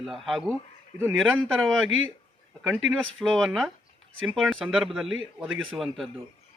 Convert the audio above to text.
ಹಾಗೂ ಇದು ನಿರಂತರವಾಗಿ ಕಂಟಿನ್ಯೂಸ್ ಫ್ಲೋವನ್ನು ಸಿಂಪರಣೆ ಸಂದರ್ಭದಲ್ಲಿ ಒದಗಿಸುವಂಥದ್ದು.